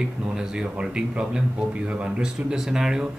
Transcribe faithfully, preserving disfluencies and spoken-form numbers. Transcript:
Known as your halting problem. Hope you have understood the scenario.